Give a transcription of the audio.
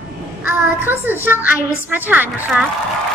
เข้าสู่ช่อง Iris พัชชานะคะ